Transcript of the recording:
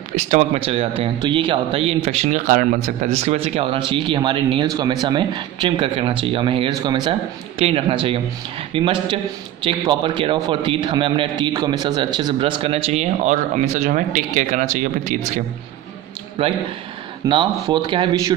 Stomach में चले जाते हैं। तो ये क्या होता है, ये इन्फेक्शन का कारण बन सकता है, जिसकी वजह से क्या होना चाहिए कि हमारे नेल्स को हमेशा हमें ट्रिम करके रखना चाहिए, हमें हेयर्स को हमेशा क्लीन रखना चाहिए। We must take proper care of our teeth, हमें अपने टीथ को हमेशा से अच्छे से ब्रश करना चाहिए और हमेशा जो हमें टेक केयर करना चाहिए अपने टीथ्स के, right. Now fourth क्या है, we should